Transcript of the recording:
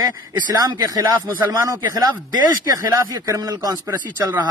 इस्लाम के खिलाफ, मुसलमानों के खिलाफ, देश के खिलाफ ये क्रिमिनल कॉन्स्पिरेसी चल रहा।